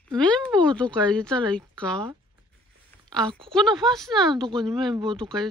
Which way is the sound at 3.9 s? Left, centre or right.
Centre.